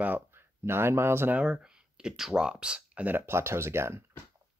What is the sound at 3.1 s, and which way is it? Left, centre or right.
Speech, right.